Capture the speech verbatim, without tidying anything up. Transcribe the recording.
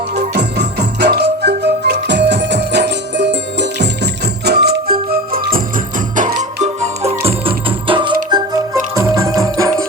(no speech)